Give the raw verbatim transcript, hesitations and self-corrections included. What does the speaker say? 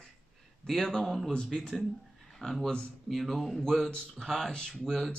The other one was beaten and was, you know, words, harsh words.